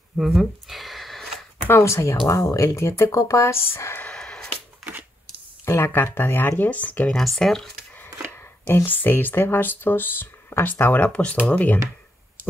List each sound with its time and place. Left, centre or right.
0.2 s a sound: centre
1.7 s speech: left
3.2 s speech: left
3.5 s speech: left
4.0 s a sound: centre
5.9 s speech: left
7.2 s speech: centre
8.6 s speech: left
8.9 s speech: left
11.1 s speech: centre